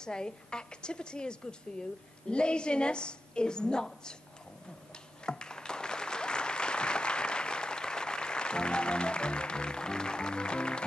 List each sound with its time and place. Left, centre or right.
0.0 s a woman's voice: left
5.2 s applause: left